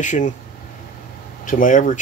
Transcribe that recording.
Addition to my ever.